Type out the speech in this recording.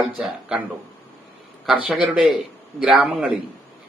കാഴ്ച കണ്ടു. കർഷകരുടെ ഗ്രാമങ്ങളിൽ.